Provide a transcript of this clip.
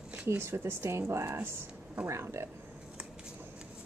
piece with the stained glass around it.